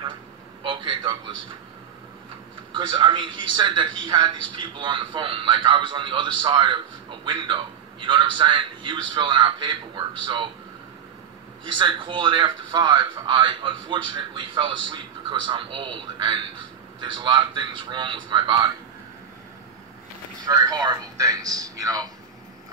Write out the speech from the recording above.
Okay, Douglas. Because, I mean, he said that he had these people on the phone. Like, I was on the other side of a window. You know what I'm saying? He was filling out paperwork. So he said call it after 5. I unfortunately fell asleep because I'm old and there's a lot of things wrong with my body. It's very horrible things, you know.